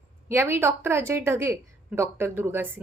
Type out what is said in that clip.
यावेळी doctor Ajay Dhage, doctor दुर्गासिंग.